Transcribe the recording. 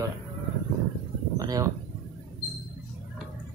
Bạn thấy không?